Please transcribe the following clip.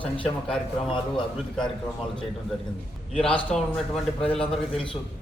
సంక్షేమ కార్యక్రమాలు, అభివృద్ధి కార్యక్రమాలు చేయడం జరిగింది. ఈ రాష్ట్రంలో ఉన్నటువంటి ప్రజలందరికీ తెలుసు.